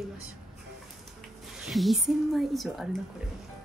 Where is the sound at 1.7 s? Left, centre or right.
Centre.